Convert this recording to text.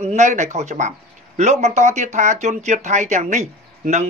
នៅដោយខុសច្បាប់។ លោកបន្តទៀតថា ជនជាតិថៃទាំងនេះនឹង